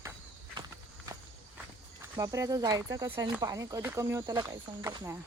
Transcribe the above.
बापरे, आता जायचं कसं आणि पाणी कधी कमी होताला काही समजत नाही.